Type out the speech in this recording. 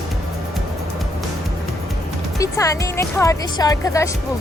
Bir tane yine kardeş arkadaş bulduk.